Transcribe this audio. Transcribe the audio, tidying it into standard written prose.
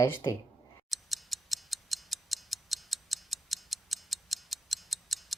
Este.